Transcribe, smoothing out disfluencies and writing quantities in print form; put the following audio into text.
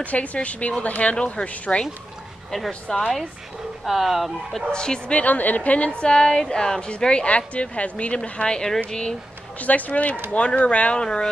Takes her should be able to handle her strength and her size. But she's a bit on the independent side. She's very active, has medium to high energy. She likes to really wander around on her